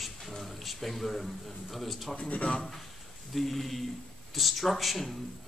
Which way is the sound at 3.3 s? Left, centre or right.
Centre.